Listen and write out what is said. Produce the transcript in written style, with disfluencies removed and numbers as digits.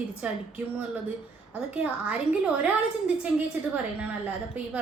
തിരിച്ചടിക്കും എന്നുള്ളത് അതൊക്കെ ആരെങ്കിലും ഒരാൾ ചിന്തിച്ചെങ്കിൽ വെച്ചിട്ട് പറയണതാണ്. അല്ലാതെ ഇപ്പൊ ഈ.